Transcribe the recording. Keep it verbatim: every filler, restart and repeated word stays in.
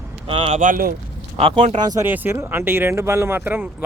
ఆ, వాళ్ళు account transfer చేసిర్రు. అంటే ఈ రెండు బండ్లు మాత్రం.